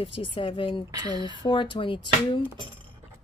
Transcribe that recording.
57, 24, 22.